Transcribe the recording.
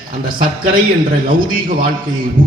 அந்த சர்க்கரை என்ற லௌதீக வாழ்க்கையை.